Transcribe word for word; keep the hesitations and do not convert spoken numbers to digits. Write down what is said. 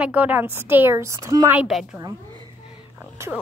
I go downstairs to my bedroom.